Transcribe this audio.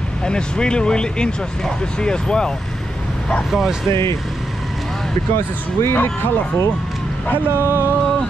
And it's really, really interesting to see as well, because it's really colorful. Hello!